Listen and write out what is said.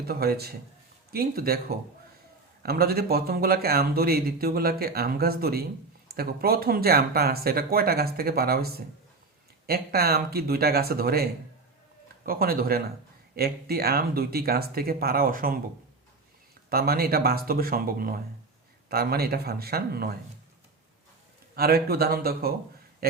হয়েছে। কিন্তু দেখো, আমরা যদি প্রথমগুলাকে আম ধরি, দ্বিতীয়গুলাকে আম গাছ ধরি, দেখো প্রথম যে আমটা আছে এটা কয়টা গাছ থেকে পারা হয়েছে? একটা আম কি দুইটা গাছে ধরে? কখনোই ধরে না। একটি আম দুইটি গাছ থেকে পারা অসম্ভব। তার মানে এটা বাস্তবে সম্ভব নয়, তার মানে এটা ফাংশন নয়। আরও একটু উদাহরণ দেখো।